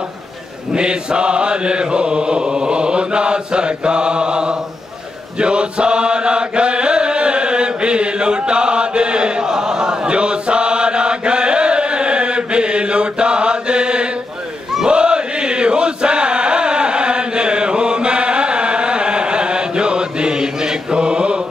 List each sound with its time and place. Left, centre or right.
0.7 s mantra: right
5.4 s chant: right